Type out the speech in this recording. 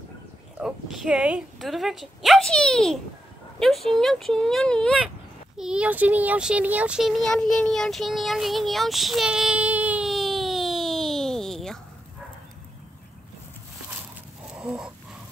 Okay, do the picture. Yoshi! Yoshi, Yoshi, Yoshi, Yoshi, Yoshi, Yoshi, Yoshi, Yoshi, Yoshi. Oh.